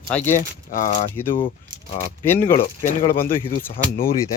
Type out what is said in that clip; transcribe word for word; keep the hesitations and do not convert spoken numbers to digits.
ಹಾಗೆ ಆ, ಇದು ಆ, ಪೆನ್ಗಳು ಪೆನ್ಗಳು ಬಂದು ಇದು ಸಹ ನೂರಿದೆ.